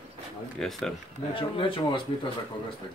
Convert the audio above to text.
Jeste li? Nećemo vas pitati za koga ste.